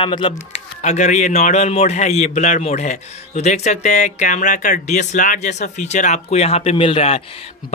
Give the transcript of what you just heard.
मतलब अगर ये नॉर्मल मोड है, ये ब्लर मोड है। तो देख सकते हैं कैमरा का DSLR जैसा फीचर आपको यहाँ पे मिल रहा है।